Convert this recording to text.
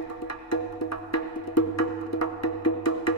(no speech)